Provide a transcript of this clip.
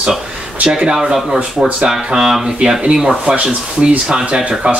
So check it out at upnorthsports.com. If you have any more questions, please contact our customer